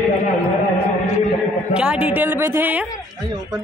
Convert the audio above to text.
क्या डिटेल पे थे ये?